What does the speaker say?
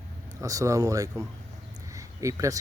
আসসালামু আলাইকুম। এই প্রাচীন।